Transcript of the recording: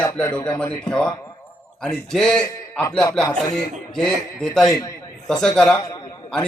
आपल्या डोक्यामध्ये ठेवा आणि जे आपल्या आपल्या हाताने जे देता येईल तसं करा. आणि.